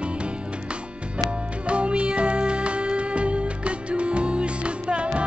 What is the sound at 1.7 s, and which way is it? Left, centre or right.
Music, right.